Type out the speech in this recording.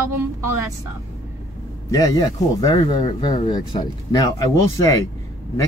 Album, all that stuff. Yeah, cool. Very, very, very, very exciting. Now, I will say, next